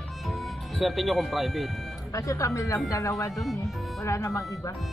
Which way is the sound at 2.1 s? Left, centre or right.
Left.